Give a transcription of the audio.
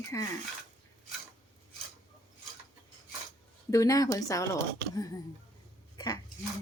ค่ะ ดูหน้าคนสาวหล่อ ค่ะ